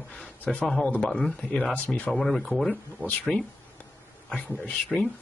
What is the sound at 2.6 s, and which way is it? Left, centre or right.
Speech, left.